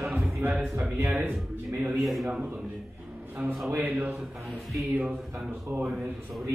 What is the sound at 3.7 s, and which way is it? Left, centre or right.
Speech, right.